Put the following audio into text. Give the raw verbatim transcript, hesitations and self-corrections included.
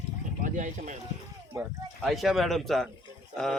आधी आयशा मॅडम. बरं, आयशा मॅडमचा. अं,